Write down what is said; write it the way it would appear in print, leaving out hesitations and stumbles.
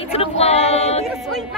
To the vlog.